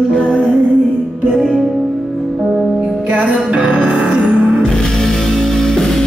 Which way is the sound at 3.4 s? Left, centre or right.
Right.